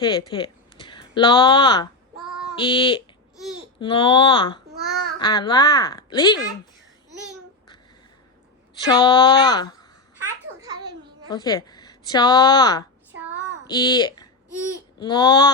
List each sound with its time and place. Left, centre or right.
0.0 s speech: centre
8.9 s speech: centre
10.2 s babbling: centre
11.3 s a woman's voice: centre